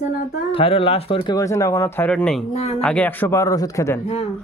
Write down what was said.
Thyroid last পরীক্ষা করেছেন, এখন আর থাইরয়েড নেই। আগে 100 পাওয়ার ওষুধ খেতেন। হ্যাঁ।